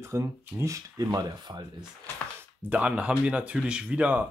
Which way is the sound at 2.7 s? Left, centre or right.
Right.